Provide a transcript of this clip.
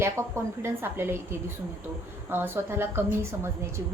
Lack of confidence आपल्याला इथे दिसून येतो. स्वतःला कमी समजण्याची.